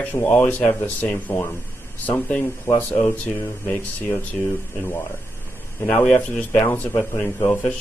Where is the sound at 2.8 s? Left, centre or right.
Left.